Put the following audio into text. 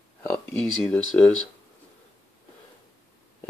How easy this is.